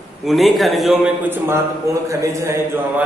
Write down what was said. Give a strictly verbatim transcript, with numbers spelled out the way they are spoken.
उन्हीं खनिजों में कुछ महत्वपूर्ण खनिज हैं जो हमारे।